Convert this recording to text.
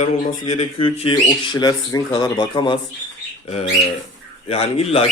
Olması gerekiyor ki o kişiler sizin kadar bakamaz. Yani illa.